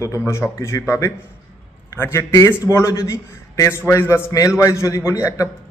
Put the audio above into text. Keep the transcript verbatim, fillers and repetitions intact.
তোমরা সব কিছুই পাবে। আর যে টেস্ট বলো যদি, টেস্ট ওয়াইজ বা স্মেল ওয়াইজ যদি বলি, একটা।